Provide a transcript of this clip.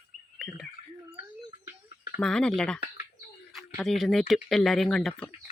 കണ്ടോ, മാനല്ലടാ, അത് എഴുന്നേറ്റു എല്ലാവരെയും കണ്ടപ്പോൾ.